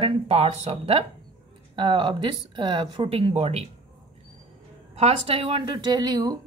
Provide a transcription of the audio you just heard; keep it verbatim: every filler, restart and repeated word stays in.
Parts of the uh, of this uh, fruiting body. First, I want to tell you.